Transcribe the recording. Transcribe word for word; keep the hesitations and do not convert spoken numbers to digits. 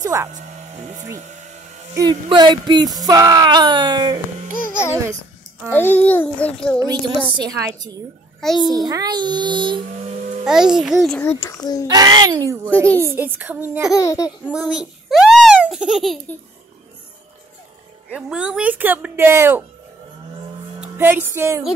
Two hours. Maybe three. It might be five. Anyways, um, Regent wants to say hi to you. Say hi. Anyways, it's coming out. Movie. The movie's coming out pretty soon.